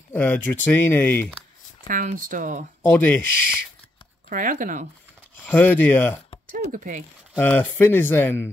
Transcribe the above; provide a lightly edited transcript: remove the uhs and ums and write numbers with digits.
Dratini. Town Store. Oddish. Cryogonal. Herdier. Togepi. Finizen.